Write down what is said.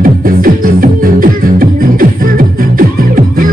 (no speech)